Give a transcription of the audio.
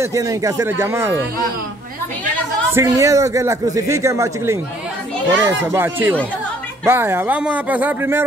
Tienen que hacer el llamado. Sin miedo a que las crucifiquen, va, chiquilín. Por eso, va, chivo. Vaya, vamos a pasar primero.